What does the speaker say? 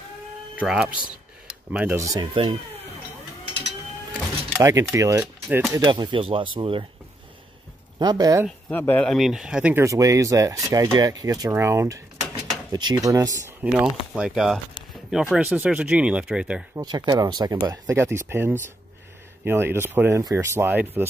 Drops. Mine does the same thing. I can feel it. It definitely feels a lot smoother. Not bad, not bad. I mean, I think there's ways that Skyjack gets around the cheapness, you know, like, you know, for instance, there's a Genie lift right there. We'll check that out in a second, but they got these pins, you know, that you just put in for your slide for the